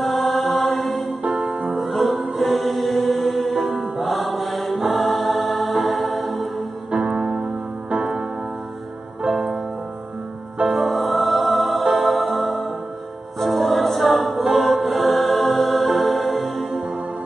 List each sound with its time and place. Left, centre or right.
0.0 s music: centre
1.2 s music: right
1.8 s music: centre
7.9 s music: right
10.7 s music: centre